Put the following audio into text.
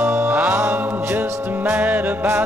I'm just mad about.